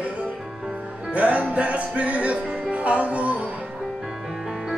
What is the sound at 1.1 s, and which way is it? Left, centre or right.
Music, right.